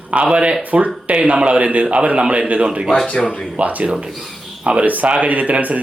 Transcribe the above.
അവരെ full time നമ്മൾ അവരെന്ത് ചെയ്തു, അവർ നമ്മളെ എന്ത് ചെയ്തുകൊണ്ടിരിക്കും? വാച്ച് ചെയ്തുകൊണ്ടിരിക്കും. വാച്ച് ചെയ്തുകൊണ്ടിരിക്കും. അവർ സാഹചര്യത്തിനനുസരിച്ച്.